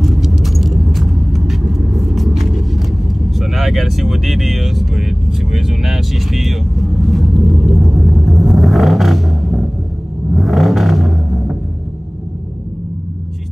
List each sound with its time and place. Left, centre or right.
0.0 s vehicle: centre